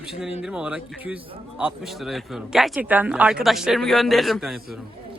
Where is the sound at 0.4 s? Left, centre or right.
Centre.